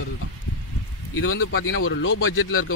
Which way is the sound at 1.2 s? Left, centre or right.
Left.